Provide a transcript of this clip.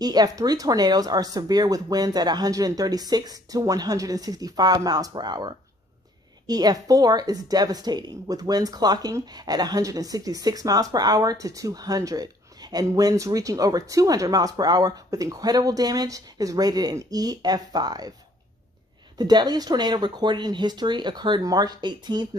EF3 tornadoes are severe with winds at 136 to 165 miles per hour. EF4 is devastating, with winds clocking at 166 miles per hour to 200, and winds reaching over 200 miles per hour with incredible damage is rated an EF5. The deadliest tornado recorded in history occurred March 18,